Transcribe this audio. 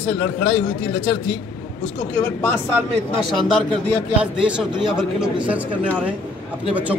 से लड़खड़ाई हुई थी, लचर थी, उसको केवल 5 साल में इतना शानदार कर दिया कि आज देश और दुनिया भर के लोग रिसर्च करने आ रहे हैं, अपने बच्चों।